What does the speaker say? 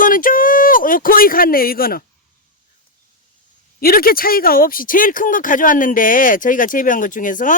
이거는 쭉 거의 같네요. 이거는. 이렇게 차이가 없이 제일 큰 거 가져왔는데 저희가 재배한 것 중에서.